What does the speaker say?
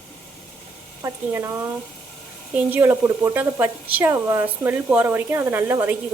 பார்த்திங்கன்னா இஞ்சி வெள்ளைப்பூடு போட்டு அதை பச்சை ஸ்மெல் போகிற வரைக்கும் அதை நல்லா வதக்கி.